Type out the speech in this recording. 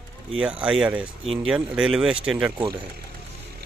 यह IRS Indian railway standard code है।